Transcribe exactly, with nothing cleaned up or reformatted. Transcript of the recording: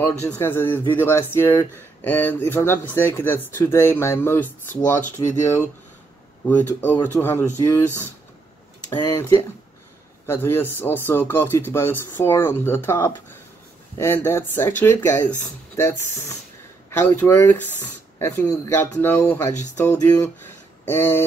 Origin scans. I did a video last year, and if I'm not mistaken, that's today my most watched video with over two hundred views. And yeah, got here's also Call of Duty Black Ops four on the top, and that's actually it, guys. That's how it works. Everything you got to know, I just told you. And